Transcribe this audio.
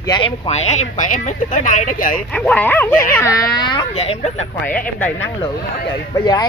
Dạ em khỏe, em mới tới đây đó chị. Em khỏe không? Dạ. Dạ em rất là khỏe, em đầy năng lượng đó chị. Bây giờ.